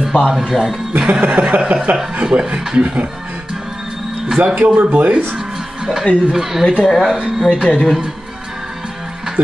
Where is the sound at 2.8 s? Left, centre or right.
Right.